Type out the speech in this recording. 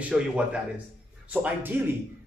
Show you what that is. So ideally,